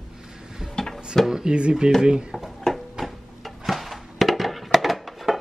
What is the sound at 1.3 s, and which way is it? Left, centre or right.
Speech, right.